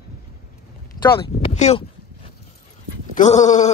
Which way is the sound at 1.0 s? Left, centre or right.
Centre.